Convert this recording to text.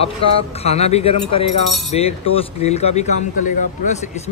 आपका खाना भी गर्म करेगा, bake toast grill का भी काम करेगा, प्लस इसमें।